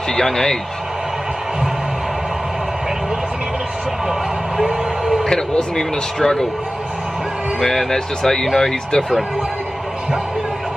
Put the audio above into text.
A young age. And it wasn't even a struggle. And it wasn't even a struggle. Man, that's just how you know he's different.